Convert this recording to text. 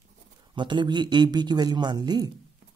मतलब ये A B की वैल्यू मान ली।